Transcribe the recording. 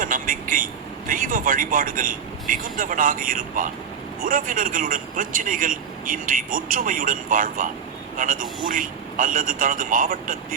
நம்பிக்கை, தெய்வ வழிபாடுகள் மிகுந்தவனாக இருப்பான். உறவினர்களுடன் பிரச்சினைகள் இன்றி ஒற்றுமையுடன் வாழ்வான். தனது ஊரில் அல்லது தனது மாவட்டத்தில்.